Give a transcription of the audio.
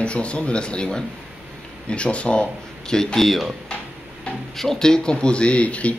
Une chanson de Nass El Ghiwane, une chanson qui a été chantée, composée, écrite.